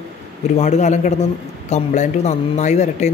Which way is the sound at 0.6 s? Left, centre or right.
Left.